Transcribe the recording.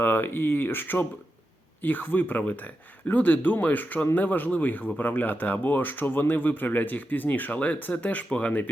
І щоб їх виправити. Люди думають, що неважливо їх виправляти, або що вони виправлять їх пізніше, але це теж поганий.